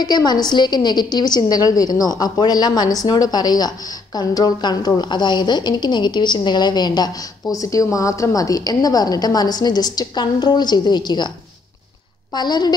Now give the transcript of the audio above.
മനസ്സിലേക്ക് നെഗറ്റീവ് ചിന്തകൾ വരുന്നോ അപ്പോഴെല്ലാം മനസ്സിനോട് പറയുക, കൺട്രോൾ കൺട്രോൾ, അതായത് എനിക്ക് നെഗറ്റീവ് ചിന്തകളെ വേണ്ട, പോസിറ്റീവ് മാത്രം മതി എന്ന് പറഞ്ഞിട്ട് മനസ്സിനെ ജസ്റ്റ് കൺട്രോൾ ചെയ്ത് വയ്ക്കുക. പലരുടെ